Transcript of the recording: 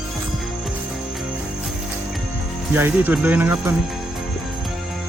ใหญ่ที่สุดเลยนะครับต้นนี้